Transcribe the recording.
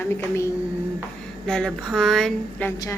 Kami kaming lalabhan, plancha.